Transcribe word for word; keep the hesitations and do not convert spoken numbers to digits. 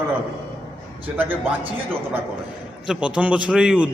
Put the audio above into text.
হবে, সেটাকে বাঁচিয়ে যতটা করা যায়। আচ্ছা, প্রথম বছরেই।